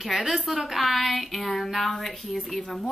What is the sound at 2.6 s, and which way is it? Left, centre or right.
Speech, centre.